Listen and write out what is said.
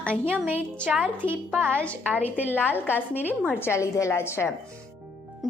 અહીંયા મેં 4થી 5 આ રીતે લાલ કાશ્મીરી મરચાં લીધેલા છે.